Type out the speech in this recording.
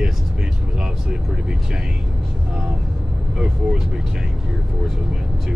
Suspension was obviously a pretty big change. 04 was a big change year for us. We went to